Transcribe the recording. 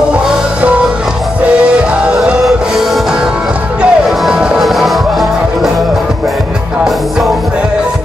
Once only say I love you. Yeah.